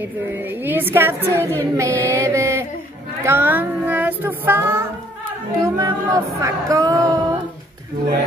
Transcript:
I skab til din mave, gange du far, du med morfar går.